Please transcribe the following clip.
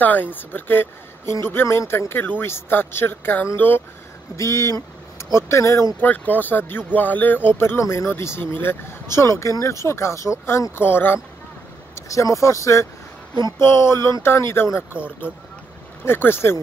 Sainz, perché indubbiamente anche lui sta cercando di ottenere un qualcosa di uguale o perlomeno di simile, solo che nel suo caso ancora siamo forse un po' lontani da un accordo, e questo è uno.